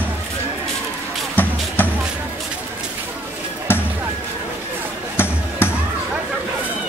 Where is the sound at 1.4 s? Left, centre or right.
Left.